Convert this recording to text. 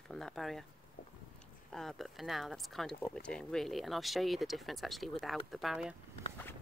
From that barrier. But for now, that's kind of what we're doing really, and I'll show you the difference actually without the barrier.